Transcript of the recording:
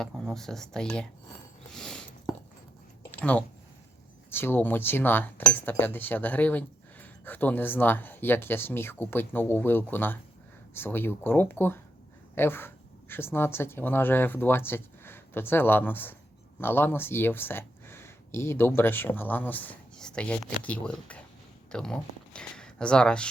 Воно все стає. Ну, в цілому ціна 350 гривень. Хто не зна, як я зміг купити нову вилку на свою коробку F16, вона же F20, то це Lanos. На Lanos є все. І добре, що на Lanos стоять такі вилки. Тому зараз.